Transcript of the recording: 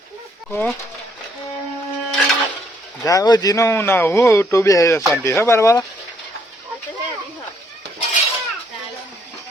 કો જા ઓ જીનો ના હું તો બે શાંતિ હે બરાબર.